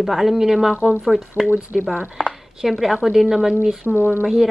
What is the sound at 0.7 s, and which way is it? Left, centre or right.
Speech, right.